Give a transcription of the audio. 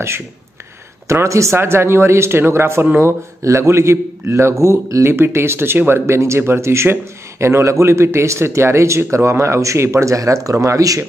3થી 7 જાન્યુઆરી સ્ટેનોગ્રાફરનો લઘુલિપિ test છે. વર્ગ 2ની જે ભરતી છે એનો લઘુલિપિ ટેસ્ટ ત્યારે જ કરવામાં આવશે, એ પણ જાહેરાત કરવામાં આવી છે.